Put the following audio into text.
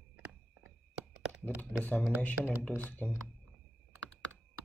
with dissemination into skin.